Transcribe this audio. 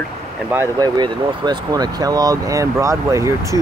And by the way, we're at the northwest corner of Kellogg and Broadway here too.